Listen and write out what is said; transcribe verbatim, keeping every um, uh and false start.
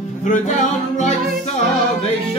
Through downright starvation.